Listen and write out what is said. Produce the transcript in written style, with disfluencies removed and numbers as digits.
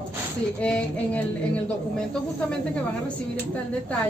Sí, en el documento justamente que van a recibir está el detalle.